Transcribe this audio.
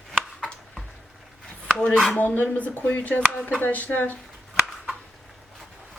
Sonra limonlarımızı koyacağız arkadaşlar.